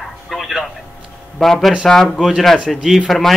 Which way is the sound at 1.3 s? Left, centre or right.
Centre.